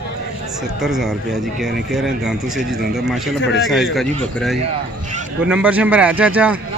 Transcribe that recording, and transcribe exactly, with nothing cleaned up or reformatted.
सत्तर हज़ार रुपया जी कह रहे हैं कह रहे हैं दांतों से जी दांत। माशाल्लाह बड़े साइज़ का जी बकरा है जी। कोई नंबर शंबर है चाचा?